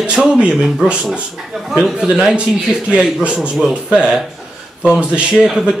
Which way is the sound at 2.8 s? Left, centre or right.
Centre.